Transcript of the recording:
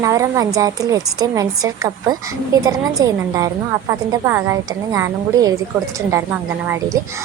കണ്ണപുരം പഞ്ചായത്തിൽ വെച്ചിട്ട് menstrual cup വിതരണം ചെയ്യുന്നുണ്ടായിരുന്നു. അപ്പോൾ അതിന്റെ ഭാഗമായിട്ട് തന്നെ ഞാനും കൂടി എഴുതി കൊടുത്തിട്ടുണ്ടായിരുന്നു അംഗനവാടിയിൽ.